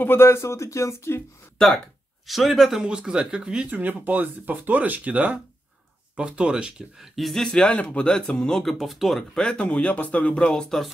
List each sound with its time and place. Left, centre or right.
0.0 s speech: left
2.2 s speech: centre
3.7 s speech: right
7.0 s speech: centre
7.5 s speech: centre
9.3 s speech: centre